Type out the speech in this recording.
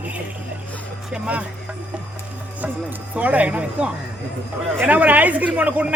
அம்மா, சோடா என்ன விற்கும்? ஏன்னா ஒரு ஐஸ்கிரீம் ஒன்று.